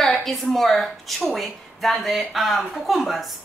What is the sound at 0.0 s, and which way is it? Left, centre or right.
A woman's voice, centre.